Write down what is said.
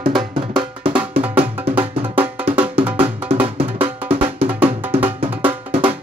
(no speech)